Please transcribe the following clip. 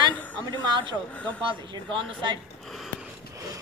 And I'm gonna do my outro. Don't pause it. Here, go on the side.